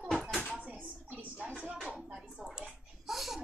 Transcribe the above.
とはなりません。すっきりしない空となりそうです。関東も。